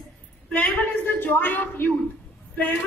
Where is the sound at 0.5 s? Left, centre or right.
Centre.